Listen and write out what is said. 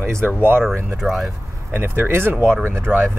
Is there water in the drive? And if there isn't water in the drive,